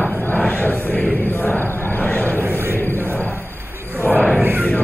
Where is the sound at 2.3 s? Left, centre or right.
Right.